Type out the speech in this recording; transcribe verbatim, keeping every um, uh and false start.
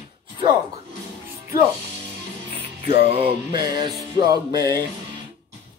Stroke, stroke, stroke man, stroke man.